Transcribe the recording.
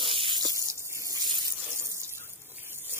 (no speech)